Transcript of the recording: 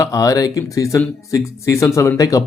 ആരായിരിക്കും season 6, season 7-ന്റെ cup.